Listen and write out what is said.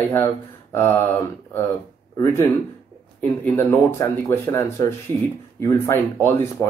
I have written in the notes and the question answer sheet. You will find all these points.